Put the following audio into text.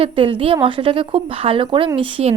তেল দিয়ে মশলাটাকে খুব ভালো করে মিশিয়ে।